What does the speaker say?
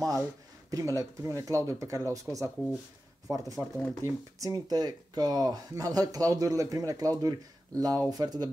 Primele clouduri pe care le-au scos acum foarte, foarte mult timp. Țin minte că mi-am luat cloud-urile, primele clouduri la ofertă de.